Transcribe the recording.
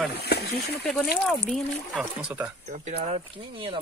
A gente não pegou nenhum albino, hein? Ó, vamos soltar. Tem uma pirarara pequenininha na